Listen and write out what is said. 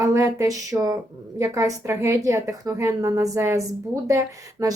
Але те, що якась трагедія техногенна на ЗАЕС буде, на